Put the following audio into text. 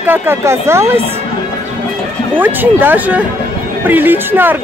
Как оказалось, очень даже прилично.